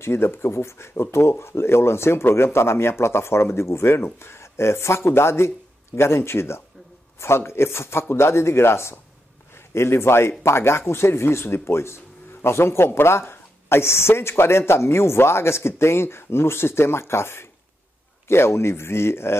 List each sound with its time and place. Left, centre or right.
0.0 s speech: left